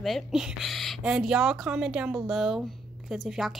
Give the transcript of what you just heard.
It. And y'all comment down below, because if y'all